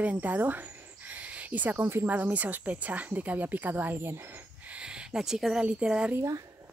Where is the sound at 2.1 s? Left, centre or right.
Right.